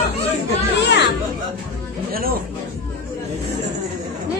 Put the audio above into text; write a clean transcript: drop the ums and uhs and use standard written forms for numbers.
Iya.